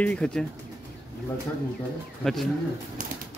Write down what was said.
भी खच्चे हैं। बड़ा अच्छा कबूतर है। अच्छा।